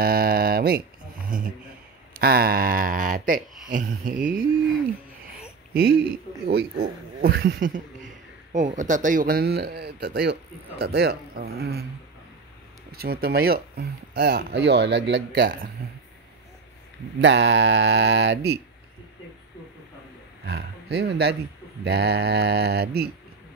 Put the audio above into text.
Mami. Ate. Uy, oh. Oh, tatayo ka na. Tatayo. Tatayo. Gusto mo tumayo. Ah, ayo, laglag ka. Daddy. Ah, sabi mo, daddy. Daddy.